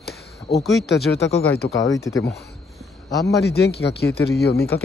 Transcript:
奥行った住宅街とか歩いてても、あんまり電気が消えてる家を見かけ